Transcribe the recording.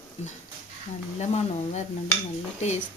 നല്ല മണവും വരുന്നുണ്ട്, നല്ല ടേസ്റ്റ്.